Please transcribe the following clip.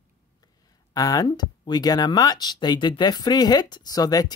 And we're gonna match. They did their free hit, so their